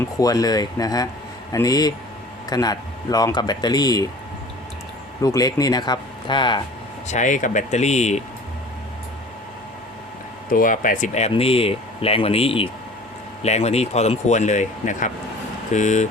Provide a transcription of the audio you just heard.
ควรเลยนะฮะ อันนี้ ขนาดลองกับแบตเตอรี่ ลูกเล็กนี่นะครับ ถ้าใช้กับแบตเตอรี่ ตัว 80 แอมป์นี่แรงกว่านี้อีก แรงกว่านี้พอสมควรเลยนะครับ คือ